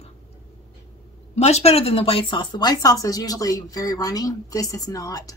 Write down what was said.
Much better than the white sauce. The white sauce is usually very runny. This is not.